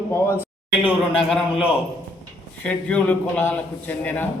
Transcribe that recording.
ఏలూరు నగరంలో షెడ్యూల్ కులాలకు చెందిన.